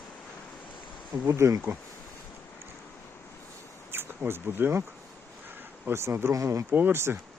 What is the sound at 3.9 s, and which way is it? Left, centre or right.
Speech, right.